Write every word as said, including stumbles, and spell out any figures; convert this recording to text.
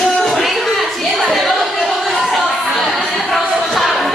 Nie.